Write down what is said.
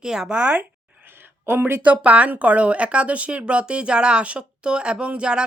আবার অমৃত পান করো। একাদশীর ব্রতে যারা আসক্ত এবং যারা